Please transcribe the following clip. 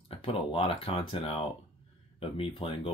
I put a lot of content out of me playing Go.